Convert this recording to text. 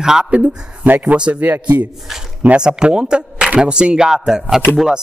Rápido, né, que você vê aqui nessa ponta, né, você engata a tubulação.